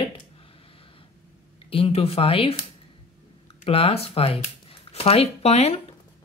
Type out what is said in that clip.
Into 5 plus 5, 5 point.